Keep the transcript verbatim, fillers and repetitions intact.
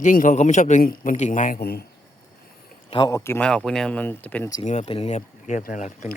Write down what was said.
ยิ่งเขาเขาไม่ชอบเดินบนกิ่งไม้ผม ถ้าออกกิ่งไม้ออกพวกเนี้ยมันจะเป็นสิ่งที่มันเป็นเรียบเรียบน่ารักเป็น